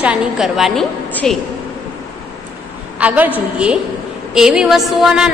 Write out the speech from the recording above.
નિશાની કરવાની છે. આગળ જોઈએ, એવી વસ્તુઓના.